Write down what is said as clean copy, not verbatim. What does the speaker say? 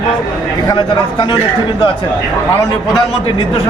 এখানে যারা স্থানীয় নেতৃবৃন্দ আছেন, মাননীয় প্রধানমন্ত্রীর নির্দেশনা।